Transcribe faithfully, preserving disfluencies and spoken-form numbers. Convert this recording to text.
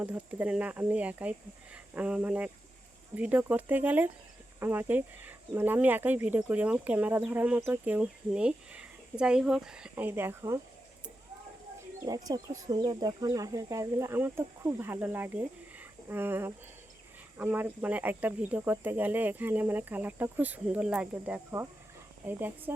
ধরতে জানি না, আমি একাই মানে ভিডিও করতে গেলে আমাকে মানে আমি একাই ভিডিও করি, আমার ক্যামেরা ধরার মতো কেউ নেই। যাই হোক, এই দেখো, দেখছো খুব সুন্দর দেখো নারকেল গাছগুলো, আমার তো খুব ভালো লাগে। আমার মানে একটা ভিডিও করতে গেলে এখানে মানে কালারটা খুব সুন্দর লাগে। দেখো, এই দেখছো।